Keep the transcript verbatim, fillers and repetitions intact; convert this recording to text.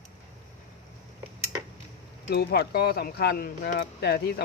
รู port ก็สำคัญนะครับ แต่ที่ส